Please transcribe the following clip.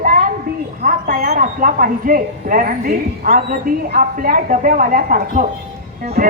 Plan बी हा तयार असला पाहिजे. Plan B? अगदी आपल्या डब्यावाल्यासारखं.